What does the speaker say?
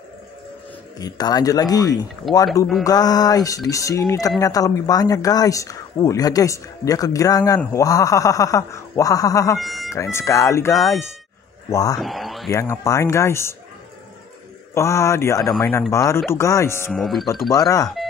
Kita lanjut lagi. Waduh guys, di sini ternyata lebih banyak guys. Lihat guys, dia kegirangan. Wah, wah, keren sekali guys. Wah, dia ngapain guys? Wah, dia ada mainan baru tuh guys, mobil batubara.